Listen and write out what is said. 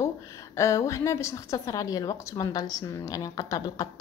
وهنا باش نختصر عليا الوقت وما نضلش يعني نقطع بالقطاعه.